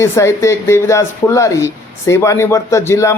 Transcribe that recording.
साहित्यिक देविदास फुलारी, सेवानिवृत्त जिल्हा.